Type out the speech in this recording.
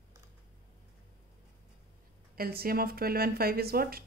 LCM of 12 and 5 is what?